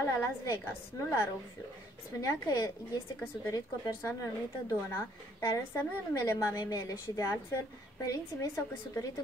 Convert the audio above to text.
La Las Vegas, nu la Rockview. Spunea că este căsătorit cu o persoană numită Donna, dar ăsta nu e numele mamei mele și, de altfel, părinții mei s-au căsătorit în